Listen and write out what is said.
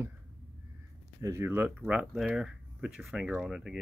As you look right there, put your finger on it again.